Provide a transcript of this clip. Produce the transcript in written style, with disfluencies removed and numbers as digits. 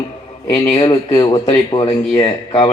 இந்நிகழ்வுக்கு ஒத்துழைப்பு வழங்கிய காவல்.